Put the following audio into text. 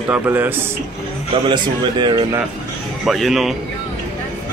Double S over there and that. But you know.